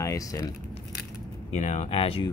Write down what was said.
Nice, and you know, as you